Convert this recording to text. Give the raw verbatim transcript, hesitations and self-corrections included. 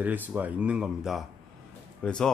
내릴 수가 있는 겁니다. 그래서.